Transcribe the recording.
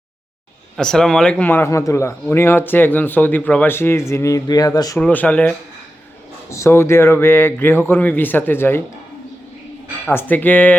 আসসালামু আলাইকুম রহমতুল্লাহ। উনি হচ্ছে একজন সৌদি প্রবাসী, যিনি 2016 সালে সৌদি আরবে গৃহকর্মী ভিসাতে যায়। আজ থেকে